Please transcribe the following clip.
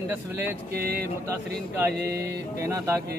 Indus village के मुतासरीन का ये कहना था कि।